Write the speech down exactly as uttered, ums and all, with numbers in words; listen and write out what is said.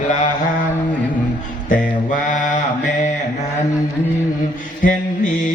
ล้าน แต่ว่าแม่นั้น เห็นมี